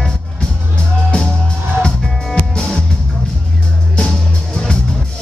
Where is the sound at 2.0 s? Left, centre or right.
Centre.